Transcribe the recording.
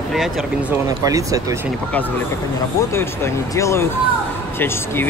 Мероприятие, организованное полицией, то есть они показывали, как они работают, что они делают, всяческие.